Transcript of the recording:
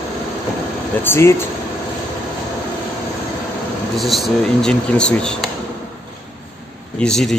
That's it. This is the engine kill switch. Easy to